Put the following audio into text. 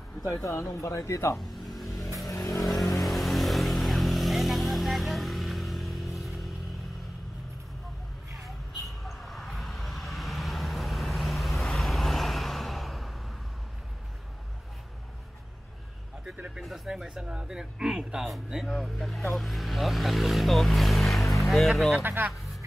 Ito, anong variety ito? Ate, tinipintas na yung may isa na natin eh. Taon, eh? Oh, cactus. Oh, cactus ito. Pero, Taka.